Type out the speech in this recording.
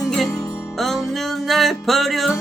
게 없는 날 버려.